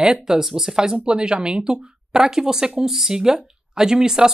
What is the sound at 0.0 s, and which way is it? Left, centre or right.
Speech, centre.